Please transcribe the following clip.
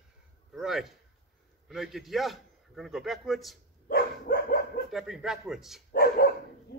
All right, when I get here, I'm going to go backwards, stepping backwards.